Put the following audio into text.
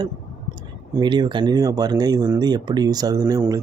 வீடியோவை கண்டினியூவாக பாருங்கள். இது வந்து எப்படி யூஸ் ஆகுதுன்னு உங்களுக்கு.